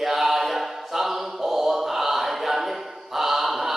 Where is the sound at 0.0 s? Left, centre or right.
Centre.